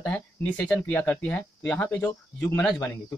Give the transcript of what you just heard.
है, निषेचन क्रिया करती है। तो यहाँ पे जो युग्मनज बनेंगे, तो